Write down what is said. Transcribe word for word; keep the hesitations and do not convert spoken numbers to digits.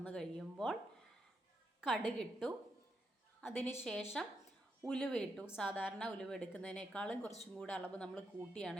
കഴിയുമ്പോൾ കടുകിട്ടു. അതിന് ശേഷം ഉലുവയിട്ടു. സാധാരണ ഉലുവ എടുക്കുന്നതിനേക്കാളും കുറച്ചും കൂടെ അളവ് നമ്മൾ കൂട്ടിയാണ്.